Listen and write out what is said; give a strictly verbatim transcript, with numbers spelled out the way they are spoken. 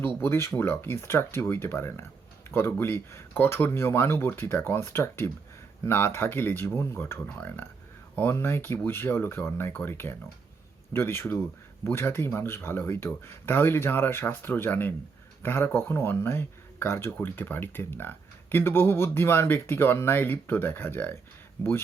উপদেশমূলক, instructive হইতে পারে না। কতকগুলি কঠোর নিয়মানুবর্তিতা, কনস্ট্রাকটিভ না থাকিলে জীবন গঠন হয় না। অন্যায় কি বুঝিয়াও লোকে অন্যায় করে কেন? যদি শুধু বুঝাতেই মানুষ ভালো হইত, তাহলে যাহারা শাস্ত্র জানেন তাহারা কখনো অন্যায় কার্য করিতে পারিতেন না। কিন্তু বহু বুদ্ধিমান ব্যক্তিকে অন্যায় লিপ্ত দেখা যায়। বুঝ।